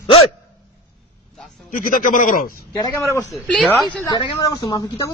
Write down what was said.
এই, তুই কিতা ক্যামেরা করস? কেডা ক্যামেরা করছে? প্লিজ পিছে যাও। কেডা ক্যামেরা করছে? আপনি কিতা?